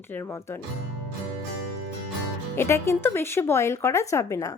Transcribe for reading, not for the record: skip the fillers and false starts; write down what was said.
মতন। এটা কিন্তু বেশি বয়েল করা যাবে না।